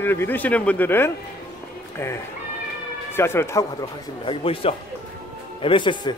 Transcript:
믿으시는 분들은 지하철을 타고 가도록 하겠습니다. 여기 보이시죠? MSS.